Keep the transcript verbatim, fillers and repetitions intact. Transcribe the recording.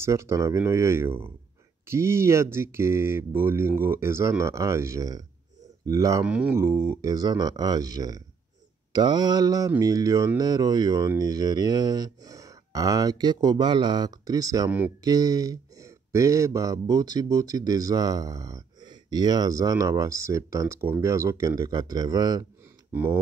Certes na bino yeyo. Qui a dit que bolingo eza na age? Lamulu eza na age. Tala millionnaire oyo Nigérien ake kobala actrice ya moke pe baboti-boti deja. Ye aza na ba septante combien, azokende quatre-vingts.